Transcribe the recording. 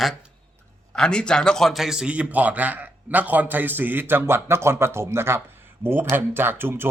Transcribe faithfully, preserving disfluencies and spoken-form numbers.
อันนี้จากนครชัยศรีอิมพอร์ตฮะนครชัยศรีจังหวัดนครปฐมนะครับ หมูแผ่นจากชุมชน